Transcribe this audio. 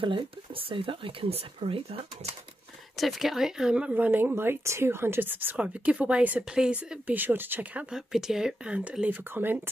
Envelope so that I can separate that. Don't forget I am running my 200 subscriber giveaway, so please be sure to check out that video and leave a comment.